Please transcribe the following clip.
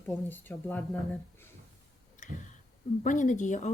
Повністю обладнане. Пані Надія, а